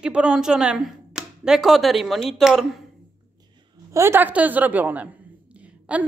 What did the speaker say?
Podłączone, dekoder i monitor. No i tak to jest zrobione.